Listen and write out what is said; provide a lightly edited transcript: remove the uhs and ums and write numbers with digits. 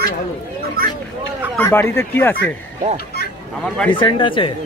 বাড়িতে কি আছে? আমার বাড়ি ফিসেন্ট আছে?